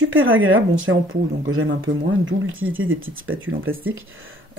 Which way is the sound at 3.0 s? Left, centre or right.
Right.